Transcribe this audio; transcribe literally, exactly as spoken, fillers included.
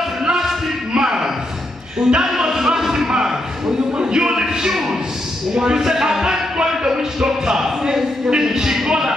Last month. That was last month. You refuse. You said, I can't go to the witch doctor in Chingola.